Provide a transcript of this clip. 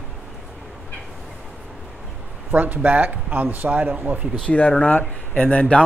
Front to back on the side. I don't know if you can see that or not. And then down.